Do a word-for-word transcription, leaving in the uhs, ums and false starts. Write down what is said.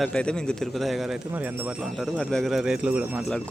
అయితే మీకు తిరుపతి గారు అయితే మరి అందుబాటులో ఉంటారు. వారి దగ్గర రేట్లు కూడా మాట్లాడుకో.